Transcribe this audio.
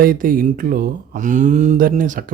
అయితే ఇంట్లో అందరినీ చక్క.